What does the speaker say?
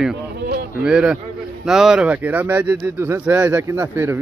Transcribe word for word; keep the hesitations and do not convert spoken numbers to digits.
Primeira, na hora, vaqueiro, a média de duzentos reais aqui na feira, viu?